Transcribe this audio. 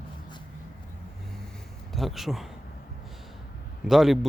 Так що далі.